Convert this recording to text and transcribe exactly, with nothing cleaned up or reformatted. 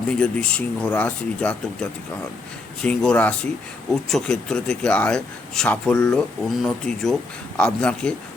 আপনি যদি সিংহ রাশির জাতক জাতিকা হন, সিংহ রাশি উচ্চ ক্ষেত্র থেকে আয়, সাফল্য, উন্নতি যোগ আপনাকে।